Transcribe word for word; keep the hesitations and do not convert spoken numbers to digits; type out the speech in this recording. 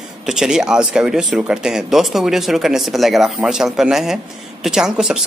तो चलिए आज का वीडियो शुरू करते हैं। दोस्तों, वीडियो शुरू करने से पहले अगर आप हमारे चैनल पर नए हैं तो चैनल को सब्सक्राइब।